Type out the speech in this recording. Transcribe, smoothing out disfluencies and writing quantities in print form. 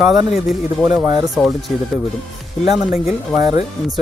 സാധാരണ രീതിയിൽ ഇതുപോലെ വയർ സോൾഡ് ചെയ്തിട്ട് വിടും. ഇല്ലാന്നുണ്ടെങ്കിൽ വയർ.